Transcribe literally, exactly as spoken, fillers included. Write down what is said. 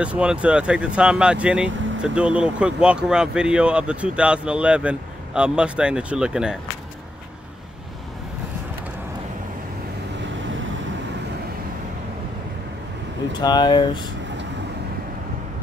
Just wanted to take the time out, Jenny, to do a little quick walk around video of the two thousand eleven uh, Mustang that you're looking at. New tires.